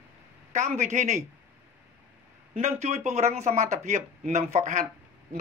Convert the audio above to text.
កម្មវិធីនេះនឹងជួយពង្រឹងសមត្ថភាពនិងហ្វឹកហាត់។